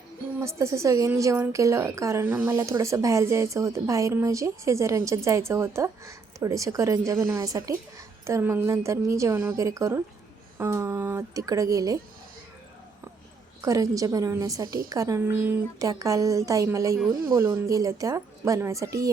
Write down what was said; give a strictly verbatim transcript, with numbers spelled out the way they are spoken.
मग मस्त असं सगळ्यांनी जेवण केलं, कारण मला थोडंसं बाहेर जायचं होतं. बाहेर म्हणजे शेजाऱ्यांच्यात जायचं होतं थोडेसे करंज्या बनवायसाठी. तर मग नंतर मी जेवण वगैरे करून तिकडं गेले करंज्या बनवण्यासाठी, कारण त्या काल ताई मला येऊन बोलवून गेल्या त्या बनवायसाठी.